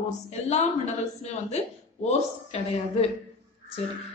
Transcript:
Ores. எல்லா மினரல்ஸுமே வந்து ores கிடையாது. சரி.